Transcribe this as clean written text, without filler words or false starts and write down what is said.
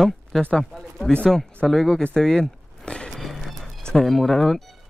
No, ya está. Listo, hasta luego, que esté bien. Se demoraron.